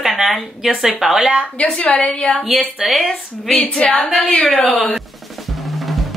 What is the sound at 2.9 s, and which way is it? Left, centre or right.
A woman's voice, centre.